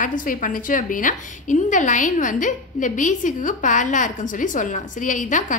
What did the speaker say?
Satisfy பண்ணுச்சு அப்படின்னா இந்த லைன் வந்து இந்த பிசிக்கு பேரலாக இருக்குன்னு சொல்லி சொல்லலாம். சரியா? இதுதான்.